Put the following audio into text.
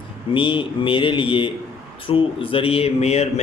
मी मेरे लिए, थ्रू ज़रिए, मेयर।